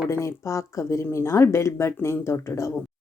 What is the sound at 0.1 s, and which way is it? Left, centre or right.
Speech, left.